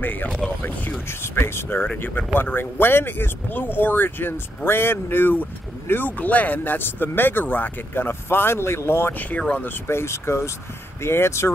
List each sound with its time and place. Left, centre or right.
0.0 s speech: left
1.2 s speech: left